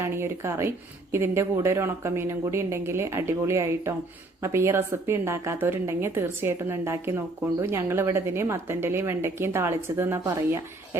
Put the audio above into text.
ഈ ഒരു കറി. ഇതിന്റെ കൂടെ ഒരു ഉണക്കമീനും കൂടി ഉണ്ടെങ്കിൽ അടിപൊളിയായിട്ടോ. അപ്പോൾ ഈ റെസിപ്പി ഉണ്ടാക്കാത്തവരുണ്ടെങ്കിൽ തീർച്ചയായിട്ടും ഒന്ന് ഉണ്ടാക്കി നോക്കൊണ്ടു. ഞങ്ങളിവിടെ ഇതിന് മത്തന്റെലയും വെണ്ടയ്ക്കയും താളിച്ചത് എന്നാ പറയുക.